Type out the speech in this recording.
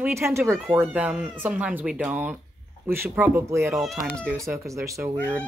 We tend to record them. Sometimes we don't. We should probably at all times do so because they're so weird.